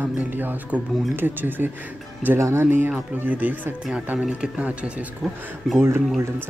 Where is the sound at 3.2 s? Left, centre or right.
Right.